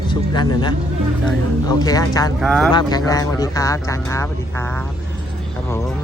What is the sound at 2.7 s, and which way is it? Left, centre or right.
Speech, centre.